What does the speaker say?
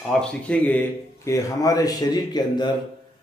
आप सीखेंगे कि हमारे शरीर के अंदर।